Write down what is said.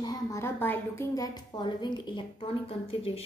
है हमारा by looking at following electronic configuration.